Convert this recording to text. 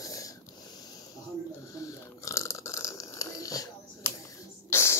$120.